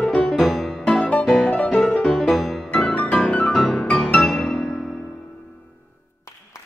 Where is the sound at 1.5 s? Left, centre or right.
Left.